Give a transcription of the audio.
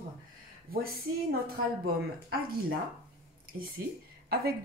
Voici notre album Aguila, ici, avec